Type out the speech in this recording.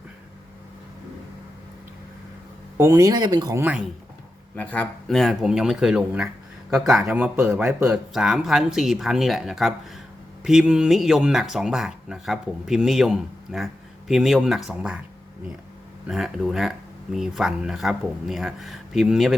องค์นี้น่าจะเป็นของใหม่ นะครับเนี่ยผมยังไม่เคยลงนะ ก็กะจะมาเปิดไว้เปิด 3,000 4,000 นี่แหละนะครับ พิมพ์นิยมหนัก 2 บาทนะครับผมพิมพ์นิยมนะพิมพ์นิยมหนัก 2 บาทเนี่ยนะฮะดูนะฮะมีฟันนะครับผมเนี่ยฮะพิมพ์นี้เป็น